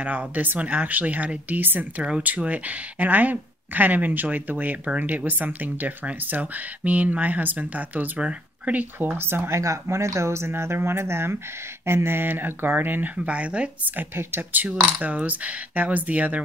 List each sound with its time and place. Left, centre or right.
0.0 s a woman's voice: right
9.6 s a woman's voice: right